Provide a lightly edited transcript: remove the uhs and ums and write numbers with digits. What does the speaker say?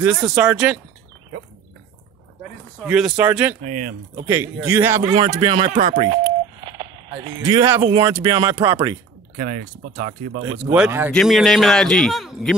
Is this the sergeant? Yep. That is the sergeant. You're the sergeant? I am. Okay, do you have a warrant to be on my property? Do you have a warrant to be on my property? Can I talk to you about what's going on? Give me your name and ID. Give